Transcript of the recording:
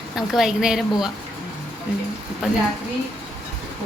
നമുക്ക് വൈകുന്നേരം പോവാം. അപ്പം രാത്രി.